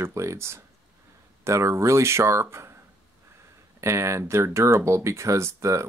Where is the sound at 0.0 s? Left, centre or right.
Right.